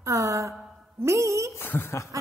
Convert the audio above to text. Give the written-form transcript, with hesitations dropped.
Me?